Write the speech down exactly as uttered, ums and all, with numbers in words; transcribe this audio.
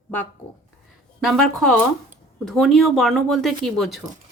বাক্য। নাম্বার খ, ধ্বনি ও বর্ণ বলতে কী বোঝো?